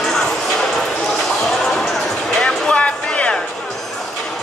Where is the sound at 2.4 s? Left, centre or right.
Centre.